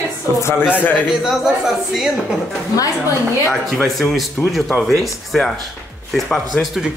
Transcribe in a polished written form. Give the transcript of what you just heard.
Eu falei isso aí. Eles são os assassinos. Mais banheiro. Aqui vai ser um estúdio, talvez. O que você acha? Tem espaço pra ser um estúdio.